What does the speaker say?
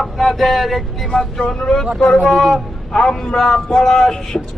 আপনাদের একটি মাত্র অনুরোধ করব, আমরা পলাশ।